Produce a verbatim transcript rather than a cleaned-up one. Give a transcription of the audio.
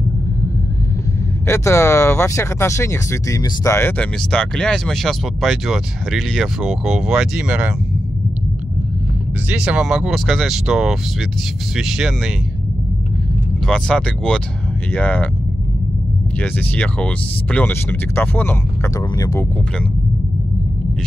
Это во всех отношениях святые места. Это места Клязьма сейчас вот пойдет, рельефы около Владимира. Здесь я вам могу рассказать, что в, свят... в священный двадцатый год я, я здесь ехал с пленочным диктофоном, который мне был куплен.